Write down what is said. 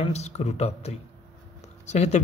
Square root of 3. So hit the